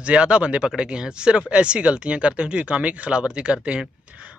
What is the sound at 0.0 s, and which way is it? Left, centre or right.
Speech, right.